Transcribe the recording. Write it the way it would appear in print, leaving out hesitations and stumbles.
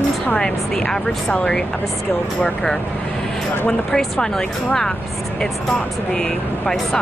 Times the average salary of a skilled worker. When the price finally collapsed, it's thought to be by some.